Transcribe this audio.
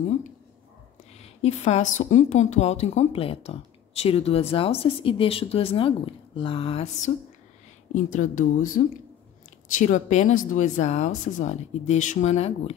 E faço um ponto alto incompleto, ó. Tiro duas alças e deixo duas na agulha. Laço, introduzo, tiro apenas duas alças, olha, e deixo uma na agulha.